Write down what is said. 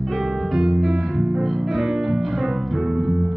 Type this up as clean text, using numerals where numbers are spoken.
(no speech)